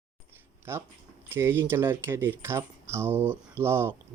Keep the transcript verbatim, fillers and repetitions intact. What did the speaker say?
ครับเคยิ่งเจริญเครดิตครับ เอาลอก